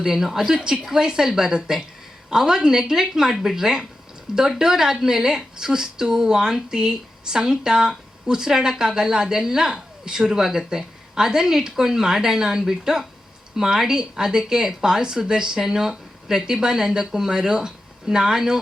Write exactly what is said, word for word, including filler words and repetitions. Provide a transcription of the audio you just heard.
ಅದು ಚಿಕ್ಕ ವಯಸ್ಸಲ್ಲಿ ಬರುತ್ತೆ. ಅವಾಗ ನೆಗ್ಲೆಕ್ಟ್ ಮಾಡಿಬಿಟ್ರೆ ದೊಡ್ಡೋರಾದಮೇಲೆ ಸುಸ್ತು, ವಾಂತಿ, ಸಂಕಟ, ಉಸಿರಾಡೋಕ್ಕಾಗಲ್ಲ, ಅದೆಲ್ಲ ಶುರುವಾಗುತ್ತೆ. ಅದನ್ನ ಇಟ್ಕೊಂಡು ಮಾಡೋಣ ಅಂದ್ಬಿಟ್ಟು ಮಾಡಿ, ಅದಕ್ಕೆ ಪಾಲ್ ಸುದರ್ಶನು, ಪ್ರತಿಭಾ ನಂದಕುಮಾರು, ನಾನು.